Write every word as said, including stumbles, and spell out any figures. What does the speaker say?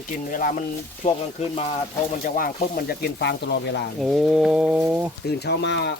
กินเวลามันช่วงกลางคืนมาท้องมันจะว่างปุ๊บมันจะกินฟางตลอดเวลาเลย โอ้ ตื่นเช้ามา